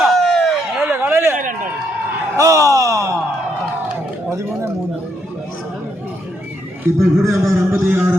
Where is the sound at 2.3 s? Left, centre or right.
Right.